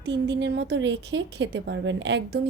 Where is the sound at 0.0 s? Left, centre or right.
Right.